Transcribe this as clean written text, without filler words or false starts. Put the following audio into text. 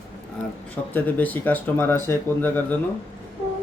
আর সবচাইতে বেশি কাস্টমার আসে কোন জায়গার জন্য?